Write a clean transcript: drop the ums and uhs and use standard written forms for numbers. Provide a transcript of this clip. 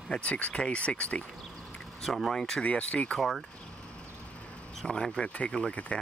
At 6K 60. So I'm writing to the SD card. So I'm going to take a look at that.